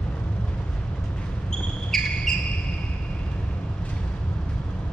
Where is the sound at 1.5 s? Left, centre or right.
Centre.